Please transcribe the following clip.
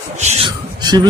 She.